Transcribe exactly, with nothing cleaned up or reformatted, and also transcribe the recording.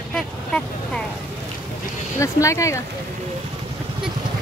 रसमलाई खाएगा?